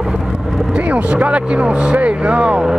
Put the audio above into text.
Tem uns caras que não sei não.